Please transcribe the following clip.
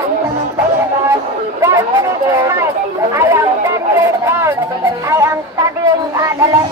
Golf Mike. I am 10 years old. I am studying at